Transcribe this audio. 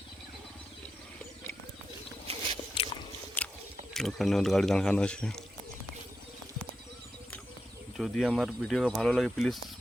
ওখানে গাড়ি দাঁড়ানো আছে। যদি আমার ভিডিও ভালো লাগে, প্লিজ।